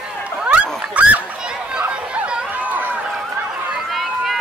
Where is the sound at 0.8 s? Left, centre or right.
Right.